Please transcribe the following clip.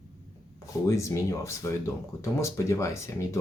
Коли змінював свою думку. Тому сподіваюся, мій